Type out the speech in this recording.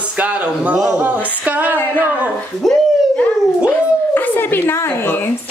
Moscato, Moscato. Woo! Woo! I said be nice.